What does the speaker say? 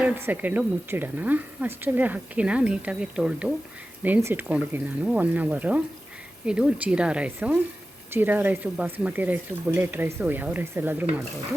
2 second ಮುಚ್ಚಿಡೋಣ. ಅಷ್ಟರಲ್ಲಿ ಅಕ್ಕಿನ ನೀಟಾಗಿ ತೊಳೆದು ನೆನೆಸಿಟ್ಕೊಂಡಿದ್ದೀನಿ ನಾನು 1 ಅವರು. ಇದು jeera rice. Jeera rice, basmati rice, bullet rice, ಯಾವ ರೈಸಲ್ಲಾದರೂ ಮಾಡ್ಬೋದು.